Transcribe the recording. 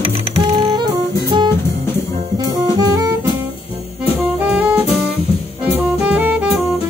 (no speech)